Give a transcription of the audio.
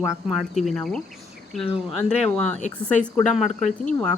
Walk ಮಾಡ್ತೀವಿ ನಾವು. ಅಂದರೆ ಎಕ್ಸಸೈಸ್ ಕೂಡ ಮಾಡ್ಕೊಳ್ತೀನಿ, ವಾಕ್.